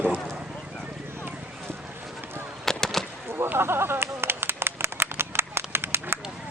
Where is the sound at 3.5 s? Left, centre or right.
Right.